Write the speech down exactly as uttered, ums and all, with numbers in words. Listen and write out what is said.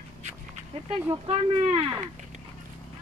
Cái tôi học con à.